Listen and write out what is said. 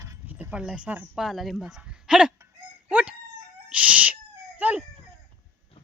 इथं पडलाय सारा पाला लिंबाचा. हड, उठ, श्श, चल.